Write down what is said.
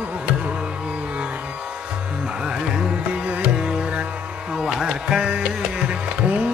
मंदिर वाकर।